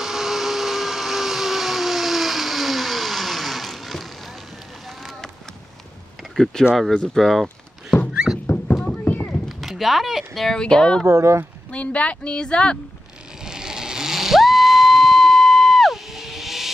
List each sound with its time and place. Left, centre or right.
0.0 s vehicle: centre
6.3 s speech: centre
7.4 s a sound: left
9.5 s speech: centre
11.1 s speech: right
11.7 s speech: centre
13.5 s a sound: centre